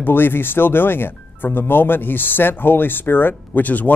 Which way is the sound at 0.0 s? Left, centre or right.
Left.